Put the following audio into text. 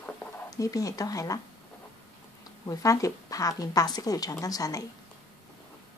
呢邊亦都係啦，回翻條下邊白色嗰條橡筋上嚟。